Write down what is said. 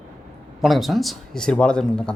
வணக்கம் ஃப்ரெண்ட்ஸ், ஸ்ரீ பாலாஜி.